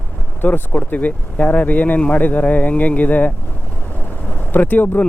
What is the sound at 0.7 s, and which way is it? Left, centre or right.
Speech, left.